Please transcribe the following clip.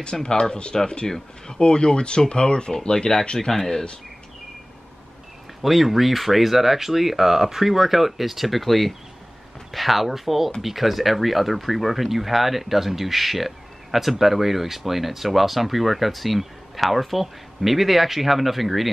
Some powerful stuff too. Oh, yo, it's so powerful. Like, it actually kind of is. Let me rephrase that actually. A pre-workout is typically powerful because every other pre-workout you've had doesn't do shit. That's a better way to explain it. So while some pre-workouts seem powerful, maybe they actually have enough ingredients.